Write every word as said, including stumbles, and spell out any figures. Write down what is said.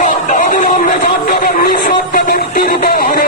অবিলম্বে ছাত্রদের নিঃশর্ত মুক্তি দিতে হবে।